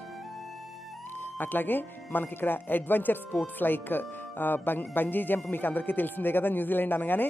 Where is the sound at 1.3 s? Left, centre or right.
Left.